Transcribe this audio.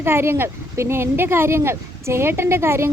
കാര്യങ്ങൾ, പിന്നെ എന്റെ കാര്യങ്ങൾ, ചേട്ടന്റെ കാര്യങ്ങൾ.